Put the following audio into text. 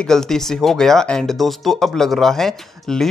गलती से हो गया। एंड दोस्तों अब लग रहा है।